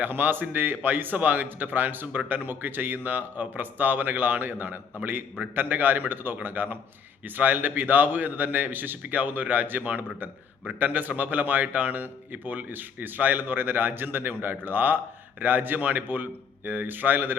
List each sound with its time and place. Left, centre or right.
0.0 s a man's voice: right